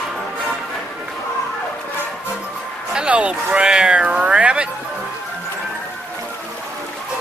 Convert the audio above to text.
Hello, Brer Rabbit.